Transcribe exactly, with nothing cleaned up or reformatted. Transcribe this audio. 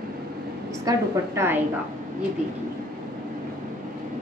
इसका दुपट्टा आएगा, ये देखिए।